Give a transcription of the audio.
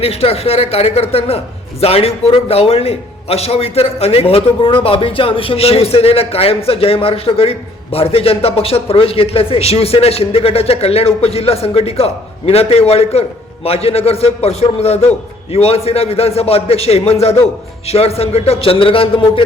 निष्ठ असणाऱ्या कार्यकर्त्यांना जाणीवपूर्वक डावलणे अशा व इतर अनेक महत्वपूर्ण बाबींच्या अनुषंगाने शिवसेनेला कायमचा जय महाराष्ट्र करीत भारतीय जनता पक्षात प्रवेश घेतल्याचे शिवसेना शिंदे गटाच्या कल्याण उपजिल्हा संघटिका मीनाताई वाळेकर, माजी नगरसेवक परशुराम जाधव, युवा सेना विधानसभा अध्यक्ष हेमंत जाधव, शहर संघटक चंद्रकांत मोटे.